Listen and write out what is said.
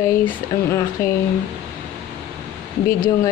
Guys, ang aking video ngayon.